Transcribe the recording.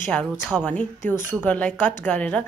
समस्याहरू छ भने त्यो सुगरलाई कट गरेर।